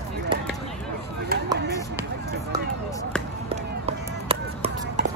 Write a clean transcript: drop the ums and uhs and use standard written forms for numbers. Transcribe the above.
The reason I mentioned it is because I.